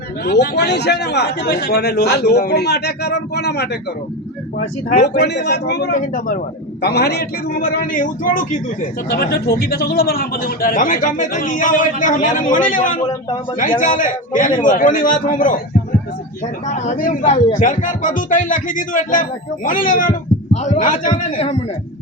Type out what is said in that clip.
લોકોની છે ને વાત. આ લોકો માટે કરો ને કોના માટે કરો? લોકોની વાત સાંભળો. તમારી એટલી જ સાંભળવાની એવું થોડું કીધું છે. તો તમે તો ઠોકી બેસો થોડું અમારે સાંભળવાનું direct. તમે ગમે તે લઈ આવો એટલે અમારે માની લેવાનું નહીં ચાલે. પેલી લોકોની વાત સાંભળો. સરકાર બધું તઈ લખી દીધું એટલે માની લેવાનું ના ચાલે ને.